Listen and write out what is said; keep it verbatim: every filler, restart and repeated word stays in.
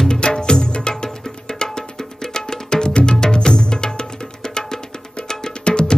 (no speech)